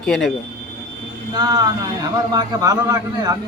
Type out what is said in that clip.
খেয়ে নেবে। না না, আমার মাকে ভালো রাখলে আমি।